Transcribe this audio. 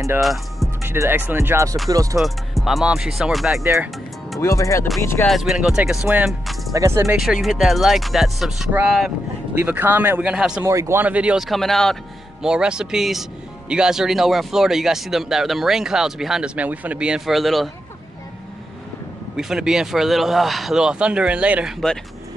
And she did an excellent job, so kudos to my mom. She's somewhere back there. We over here at the beach, guys. We're gonna go take a swim. Like I said, make sure you hit that like, that subscribe, leave a comment. We're gonna have some more iguana videos coming out, more recipes. You guys already know we're in Florida. You guys see them rain clouds behind us, man. We finna be in for a little thundering later, but.